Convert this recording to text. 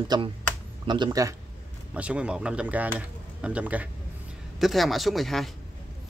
500k. Mã số 11 500k nha, 500k. Tiếp theo mã số 12.